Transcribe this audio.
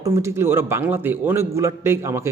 Automatically ওরা বাংলাতে অনেকগুলা ট্যাগ আমাকে।